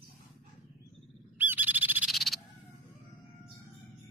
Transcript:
(no speech)